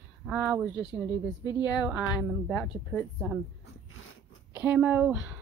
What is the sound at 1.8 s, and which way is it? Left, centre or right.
A woman's voice, centre.